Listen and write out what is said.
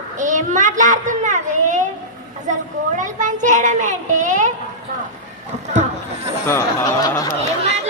ఏం మాట్లాడుతున్నావే? అసలు కోడలు పని చేయడం ఏంటి? ఏం?